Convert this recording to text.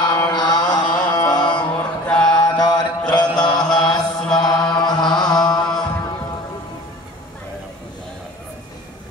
स्वाहा।